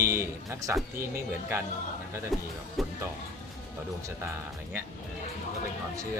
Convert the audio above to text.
นักษัตรที่ไม่เหมือนกันมันก็จะมีแบบผลต่อดวงชะตาอะไรเงี้ยมันก็เป็นความเชื่อ